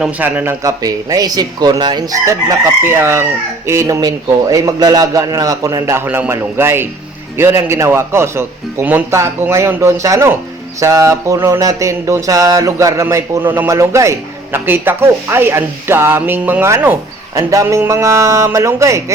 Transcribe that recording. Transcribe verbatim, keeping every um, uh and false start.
Sana ng kape, naisip ko na instead na kape ang iinumin ko, ay maglalaga na lang ako ng dahon ng malunggay. Yun ang ginawa ko. So, pumunta ako ngayon doon sa ano, sa puno natin doon sa lugar na may puno ng malunggay. Nakita ko, ay, ang daming mga ano, ang daming mga malunggay.